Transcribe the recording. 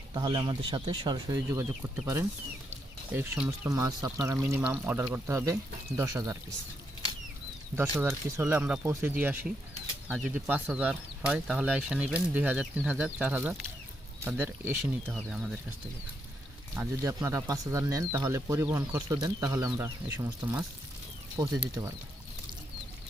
তাহলে আমাদের সাথে সরাসরি যোগাযোগ করতে পারেন। এই সমস্ত মাছ আপনারা মিনিমাম অর্ডার করতে হবে 10,000 পিস। 10,000 পিস হলে আমরা পৌঁছে দিয়ে আসি। আর যদি 5,000 হয় তাহলে এসে নেবেন, 2,000, 3,000, 4,000 তাদের এসে নিতে হবে আমাদের কাছ থেকে। আর যদি আপনারা 5,000 নেন তাহলে পরিবহন খরচ দেন, তাহলে আমরা এই সমস্ত মাছ পৌঁছে দিতে পারবো।